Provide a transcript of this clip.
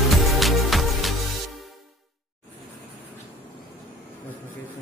(no speech)